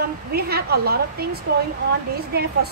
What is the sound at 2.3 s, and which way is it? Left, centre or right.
Speech, right.